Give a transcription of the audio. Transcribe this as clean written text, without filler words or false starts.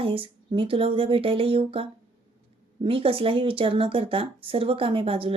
आहेस? मी तुला उद्या भेटायला येऊ का? मी कसलाही विचार न करता सर्व कामे बाजूला.